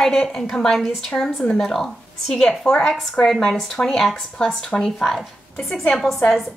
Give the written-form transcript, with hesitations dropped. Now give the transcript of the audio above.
Write it and combine these terms in the middle. So you get 4x squared minus 20x plus 25. This example says